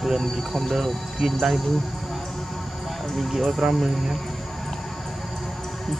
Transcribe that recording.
លឿនគេខំដើគៀនដៃមើលមានគេអុយ50000។